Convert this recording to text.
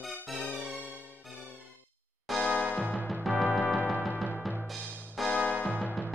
(no speech)